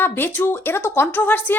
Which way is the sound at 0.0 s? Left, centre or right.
Left.